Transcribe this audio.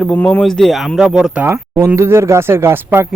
বোম্বা মরিচ দিয়ে আমরা ভর্তা, বন্ধুদের গাছের গাছ পাক।